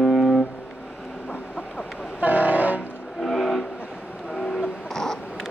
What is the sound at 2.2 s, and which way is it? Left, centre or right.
Train, right.